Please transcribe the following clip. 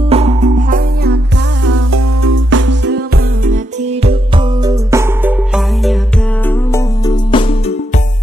Hanya kamu semangat hidupku, hanya kamu.